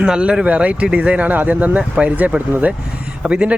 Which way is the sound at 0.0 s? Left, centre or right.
Centre.